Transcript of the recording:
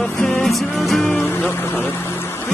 Thing to do. No, that's not it.